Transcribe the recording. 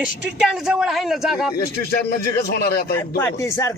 ST stand जवळ आहे ना जागा आपली? ST stand नजीकच होणार आहे आता एक दोन. पाटील.